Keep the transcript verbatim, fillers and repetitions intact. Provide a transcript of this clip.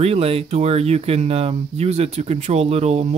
Relay to where you can um, use it to control little